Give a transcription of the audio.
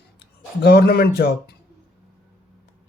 Government job.